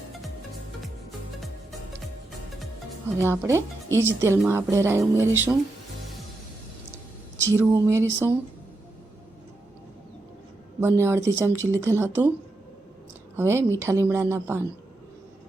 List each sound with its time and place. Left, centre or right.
3.2 s speech: centre
7.3 s speech: centre
10.8 s speech: centre
13.3 s speech: centre